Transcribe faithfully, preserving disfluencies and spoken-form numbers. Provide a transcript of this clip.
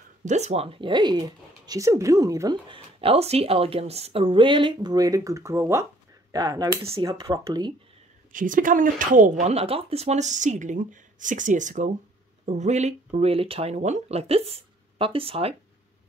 This one, yay, she's in bloom even. L C Elegans, a really, really good grower. Yeah, now you can see her properly. She's becoming a tall one. I got this one as a seedling six years ago. A really, really tiny one, like this, about this high.